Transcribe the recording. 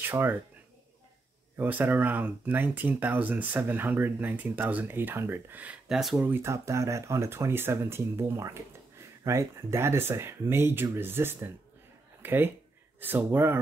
Chart, it was at around 19,700, 19,800. That's where we topped out at on the 2017 bull market, right? That is a major resistance, okay? So we're